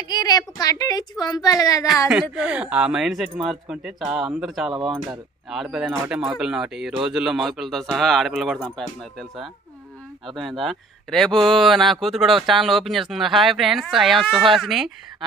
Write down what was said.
రేపు కట్టడిచ్చి పంపాలి కదా, అందుకు. ఆ మైండ్ సెట్ మార్చుకుంటే అందరూ చాలా బాగుంటారు. ఆడపిల్లైనా ఒకటే, మగపిల్లైనా ఒకటే. ఈ రోజుల్లో మగపిల్లతో సహా ఆడపిల్లలు కూడా సంపాదిస్తున్నారు తెలుసా? అర్థమైందా? రేపు నా కూతురు కూడా ఒక ఛానల్ ఓపెన్ చేస్తుంది. Hi friends, I am Suhasini.